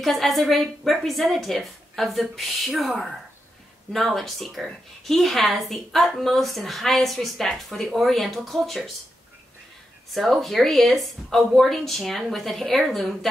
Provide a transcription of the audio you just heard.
Because as a representative of the pure knowledge seeker, he has the utmost and highest respect for the Oriental cultures. So here he is, awarding Chan with an heirloom.